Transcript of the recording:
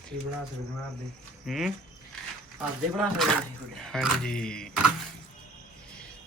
کی بنا سکدے ہاں آپدے؟ ہوں۔ آپدے بنا سکدے ہاں۔ ہاں جی۔